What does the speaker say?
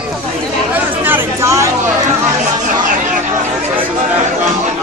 There is not a dyed hair on my body.